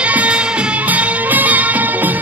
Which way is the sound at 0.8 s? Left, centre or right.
Right.